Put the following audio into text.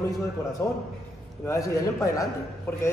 Lo hizo de corazón. Y me va a decir, denle para adelante, porque